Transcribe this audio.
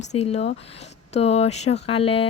ছিল। তো সকালে।